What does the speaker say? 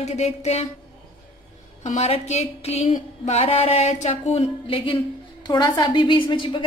के देखते हैं, हमारा केक क्लीन बाहर आ रहा है चाकू, लेकिन थोड़ा सा अभी भी इसमें चिपक।